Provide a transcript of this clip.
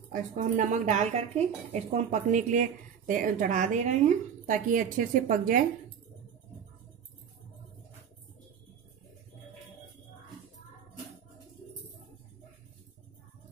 और इसको हम नमक डाल करके इसको हम पकने के लिए चढ़ा दे रहे हैं ताकि ये अच्छे से पक जाए।